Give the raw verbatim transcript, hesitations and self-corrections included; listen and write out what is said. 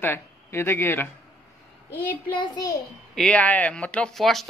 है ये देख, ये रहा। ए प्लस ए। ए आया है, मतलब फर्स्ट।